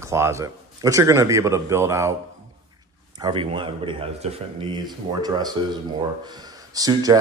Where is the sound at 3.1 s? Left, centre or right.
Centre.